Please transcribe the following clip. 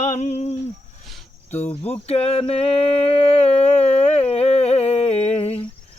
তবু কেনে?